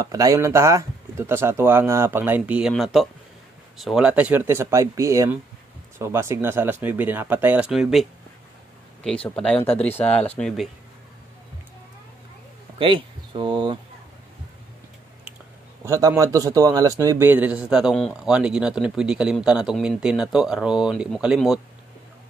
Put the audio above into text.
Padayon lang ta ha. Dito ta sa ato ang pang 9 PM na to. So wala tay swerte sa 5 PM. So basig na sa alas 9 din. Hapatay alas 9. Okay, so padayon ta diri sa alas 9. Okay, so usa ta mo adto sa tuang alas 9 diri sa atong kuan, di gyud nato ni pwede kalimtan atong maintain na to aron di mo kalimot.